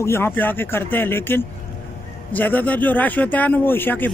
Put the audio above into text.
यहाँ पे आके करते हैं, लेकिन ज़्यादातर जो रश होता है ना वो ईशा के।